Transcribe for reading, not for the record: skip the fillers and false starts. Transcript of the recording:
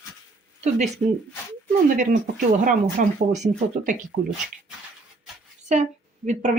Тут десь, ну, мабуть, по кілограму, грам по 800, отакі кульочки. Все, відправляю.